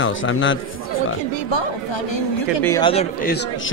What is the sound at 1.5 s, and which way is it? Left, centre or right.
Speech, left.